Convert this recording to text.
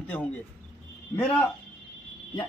होंगे। मेरा या।